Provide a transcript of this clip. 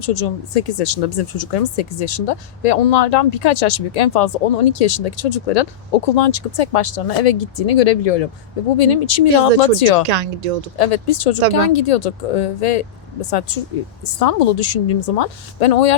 Çocuğum 8 yaşında, bizim çocuklarımız 8 yaşında ve onlardan birkaç yaş büyük, en fazla 10-12 yaşındaki çocukların okuldan çıkıp tek başlarına eve gittiğini görebiliyorum. Ve bu benim içimi Biz de rahatlatıyor. çocukken gidiyorduk. Evet, biz çocukken gidiyorduk ve mesela İstanbul'u düşündüğüm zaman ben o